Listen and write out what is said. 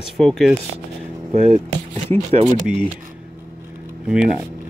Focus, but I think that would be, I mean,